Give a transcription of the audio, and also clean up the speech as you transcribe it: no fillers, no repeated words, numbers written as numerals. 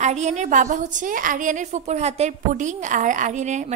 আরিয়ানের বাবা হচ্ছে আরিয়ানের ফুপুর হাতের পুডিং আর আরিয়ানের।